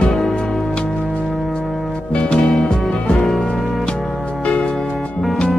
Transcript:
(no speech)